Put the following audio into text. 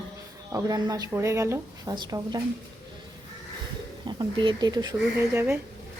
অঘ্রাণ মাস পড়ে গেল, ফার্স্ট অঘ্রাণ। এখন বিয়ের ডেটও শুরু হয়ে যাবে।